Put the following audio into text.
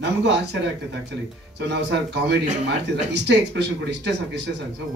ನಮಗೂ ಆಶ್ಚರ್ಯ ಆಗ್ತೈತೆ ಆಕ್ಚುಲಿ. ಸೊ ನಾವು ಸರ್ ಕಾಮಿಡಿ ಮಾಡ್ತಿದ್ರ ಇಷ್ಟೇ ಎಕ್ಸ್ಪ್ರೆಷನ್ ಕೊಡಿ, ಇಷ್ಟೇ ಸಾಕು, ಇಷ್ಟೇ ಸಾಕು. ಸೊ.